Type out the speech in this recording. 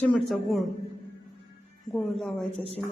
सिमेंटचा गोळ गोळ लावायचा सिमेंट.